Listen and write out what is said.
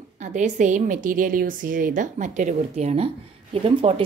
അതേ same material use ചെയ്ത മറ്റൊരു കുർത്തിയാണ്. ഇതും 40.